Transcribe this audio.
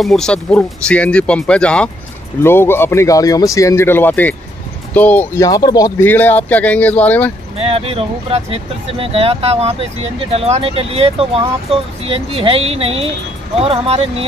मुर्शदपुर CNG pump है जहां लोग अपनी गाड़ियों में सीएनजी डलवाते हैं, तो यहाँ पर बहुत भीड़ है, आप क्या कहेंगे इस बारे में? मैं अभी रघुपुरा क्षेत्र से मैं गया था वहाँ पे सीएनजी डलवाने के लिए, तो वहाँ तो सीएनजी है ही नहीं और हमारे